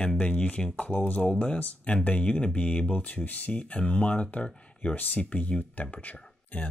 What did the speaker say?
And then you can close all this, and then you're going to be able to see and monitor your CPU temperature. And